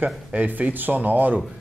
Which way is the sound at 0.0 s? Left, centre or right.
Right.